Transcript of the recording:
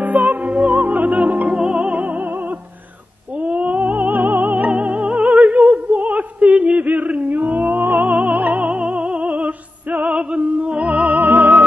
За годом год. О, любовь, ты не вернешься вновь.